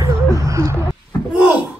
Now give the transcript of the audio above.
Whoa!